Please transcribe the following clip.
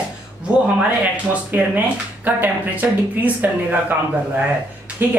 वो हमारे एटमॉस्फेयर में का टेम्परेचर डिक्रीज करने का काम कर रहा है, ठीक है।